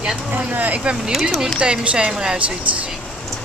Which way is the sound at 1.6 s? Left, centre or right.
Right.